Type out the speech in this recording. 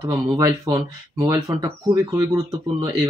অথবা mobile phone. Mobile ফোনটা খুবই খুবই গুরুত্বপূর্ণ এই।